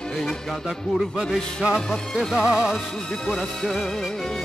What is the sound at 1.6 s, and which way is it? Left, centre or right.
Music, right.